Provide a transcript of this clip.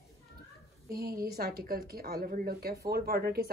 ये इस आर्टिकल की all over look है, फुल बॉर्डर के।